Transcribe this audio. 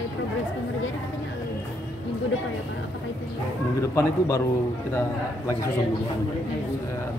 Progres pengerjaan katanya minggu depan ya Pak, apakah itu? Minggu depan itu baru kita lagi susun dulu.